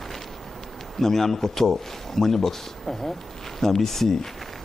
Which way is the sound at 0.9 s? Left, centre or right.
Centre.